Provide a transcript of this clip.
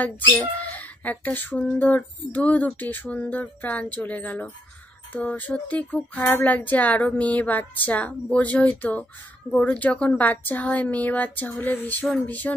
লাগছে, একটা সুন্দর দুটি সুন্দর প্রাণ চলে গেল। তো সত্যি খুব খারাপ লাগছে। আরও মেয়ে বাচ্চা, বোঝোই তো, গরুর যখন বাচ্চা হয়, মেয়ে বাচ্চা হলে ভীষণ ভীষণ।